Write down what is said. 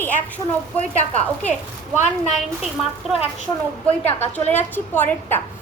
190 টাকা। ওকে, 190, মাত্র 190 টাকা। চলে যাচ্ছি পরেরটা।